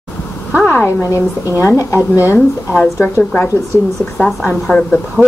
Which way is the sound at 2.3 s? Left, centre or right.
Left.